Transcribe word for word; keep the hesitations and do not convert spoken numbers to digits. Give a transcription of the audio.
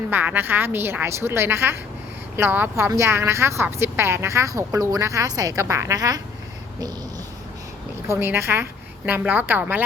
บาทนะคะ มีหลายชุดเลยนะคะ ล้อพร้อมยางนะคะ ขอบ สิบแปด นะคะ หกรูนะคะ ใส่กระบะนะคะ นี่ นี่พวกนี้นะคะนำล้อเก่ามาแล